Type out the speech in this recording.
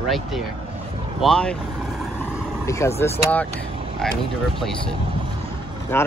Right there. Why? Because this lock, I need to replace it. Not